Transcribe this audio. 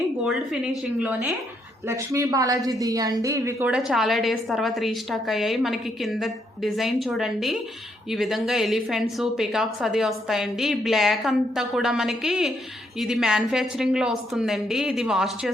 Gold ఫినిషింగ్లోనే Lakshmi Balaji దియ్య అండి. ఇవి కూడా చాలా డేస్ తర్వాత రీస్టాక్ అయ్యాయి. మనకి కింద డిజైన్ చూడండి, ఈ విధంగా ఎలిఫెంట్స్, పికాక్స్ అది వస్తాయండి. బ్లాక్ అంతా కూడా మనకి ఇది మ్యానుఫ్యాక్చరింగ్లో వస్తుందండి. ఇది వాష్.